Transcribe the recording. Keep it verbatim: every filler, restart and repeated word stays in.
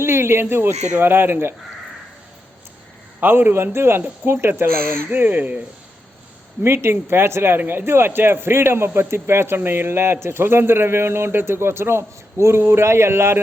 டெல்லியிலேருந்து ஒருத்தர் வராருங்க. அவர் வந்து அந்த கூட்டத்தில் வந்து மீட்டிங் பேசுகிறாருங்க. இது வச்ச ஃப்ரீடமை பற்றி பேசணும், இல்லை சுதந்திரம் வேணுன்றதுக்கோசரம் ஊர் ஊராக எல்லாரும்.